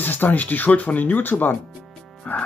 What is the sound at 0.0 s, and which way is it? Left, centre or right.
Speech, left.